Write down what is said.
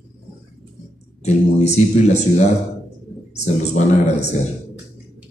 Que el municipio y la ciudad se los van a agradecer.